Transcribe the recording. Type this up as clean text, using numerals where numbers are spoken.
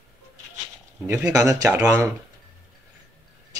你就别搁那假装。